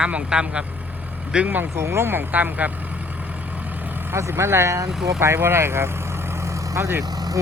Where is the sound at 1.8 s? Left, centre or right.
Right.